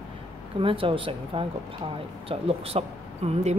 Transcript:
咁咧就乘翻個 pi 就65點。